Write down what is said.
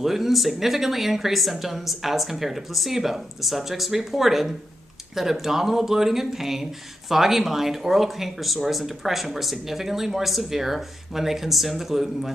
Gluten significantly increased symptoms as compared to placebo. The subjects reported that abdominal bloating and pain, foggy mind, oral canker sores, and depression were significantly more severe when they consumed the gluten.